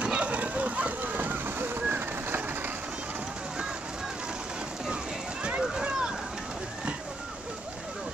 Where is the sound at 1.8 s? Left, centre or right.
Right.